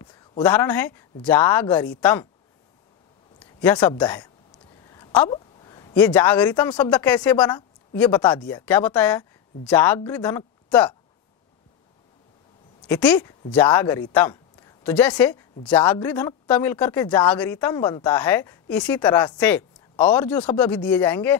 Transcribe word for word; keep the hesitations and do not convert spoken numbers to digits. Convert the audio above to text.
उदाहरण है जागरितम, यह शब्द है। अब ये जागरितम शब्द कैसे बना ये बता दिया। क्या बताया? जागृधन इति जागरितम। तो जैसे जागृधन मिलकर के जागरितम बनता है, इसी तरह से और जो शब्द अभी दिए जाएंगे।